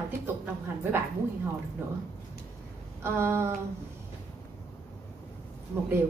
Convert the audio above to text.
Tiếp tục đồng hành với Bạn Muốn Hẹn Hò được nữa. Một điều.